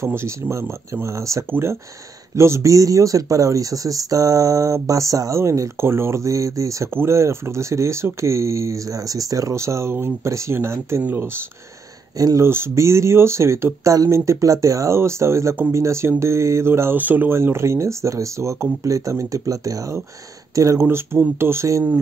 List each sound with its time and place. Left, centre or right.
0.0 s speech: right
6.9 s speech: right
12.2 s speech: right
12.4 s speech: right
20.8 s speech: right